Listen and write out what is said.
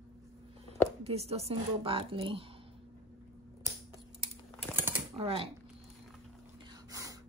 This doesn't go badly. All right.